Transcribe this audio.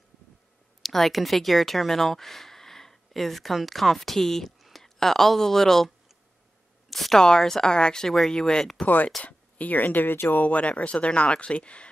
Like configure terminal is conf t. All the little stars are actually where you would put your individual whatever, so they're not actually